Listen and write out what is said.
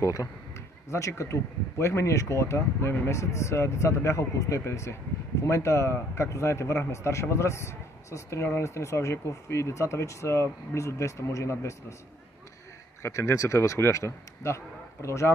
Школата? Значи, като поехме ние школата, ноември месец, децата бяха около 150. В момента, както знаете, върнахме старша възраст с треньора на Станислав Жеков и децата вече са близо 200, може и над 200 да са. Така, тенденцията е възходяща. Да, продължаваме.